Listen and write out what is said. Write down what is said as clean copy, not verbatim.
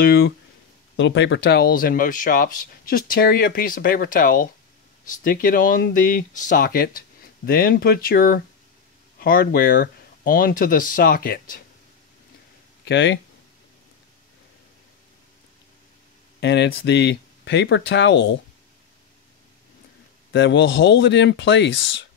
Little paper towels in most shops. Just tear you a piece of paper towel, stick it on the socket, then put your hardware onto the socket. Okay? And it's the paper towel that will hold it in place.